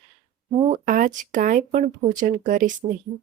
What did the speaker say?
હું આજ કાંઈ પણ ભોજન કરીશ નહીં.